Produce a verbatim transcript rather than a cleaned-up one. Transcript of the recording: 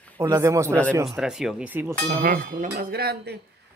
Una demostración. Una demostración. Hicimos una, más, una más grande.